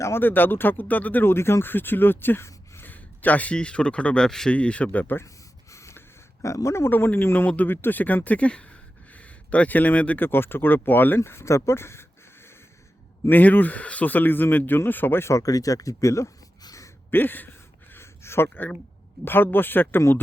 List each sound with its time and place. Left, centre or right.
0.0 s speech: left
5.7 s snort: left
6.4 s speech: left
16.6 s a sound: left
17.1 s speech: left
17.9 s a sound: left
19.2 s speech: left